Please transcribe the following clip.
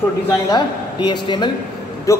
To design a DSTML.